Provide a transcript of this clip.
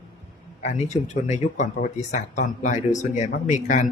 อันนี้ชุมชนในยุคก่อนประวัติศาสตร์ตอนปลายโดยส่วนใหญ่มักมีการ